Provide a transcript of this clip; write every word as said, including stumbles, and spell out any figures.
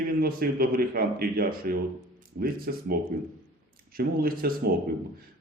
Він носив до гріха і вдягши його листя смокви. Чому листя смокви?